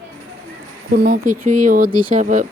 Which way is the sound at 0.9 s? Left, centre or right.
Right.